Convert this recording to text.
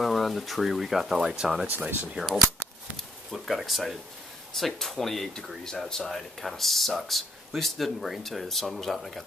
Around the tree, we got the lights on. It's nice in here. Hold on. Flip got excited. It's like 28 degrees outside. It kind of sucks. At least it didn't rain today. The sun was out and I got